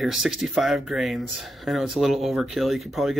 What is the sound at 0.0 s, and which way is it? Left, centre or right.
Speech, centre.